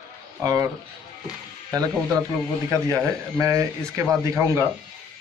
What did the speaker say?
और पहला कबूतर आप लोगों को दिखा दिया है, मैं इसके बाद दिखाऊंगा।